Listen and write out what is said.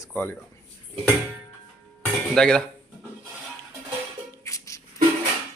వేసుకోవాలి. ఇందా కదా.